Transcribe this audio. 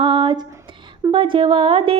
ભજવા દે.